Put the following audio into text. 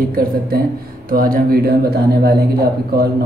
ठीक कर सकते हैं। तो आज हम वीडियो में बताने वाले हैं कि जो आपकी कॉल।